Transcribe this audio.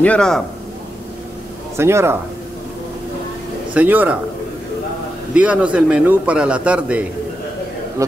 Señora, señora, señora, díganos el menú para la tarde. Lo